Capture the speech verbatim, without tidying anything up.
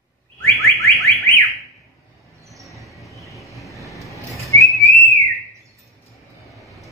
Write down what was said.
(no speech)